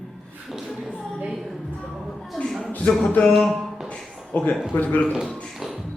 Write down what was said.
지성 콧등. 오케이. 그렇지, 그렇게.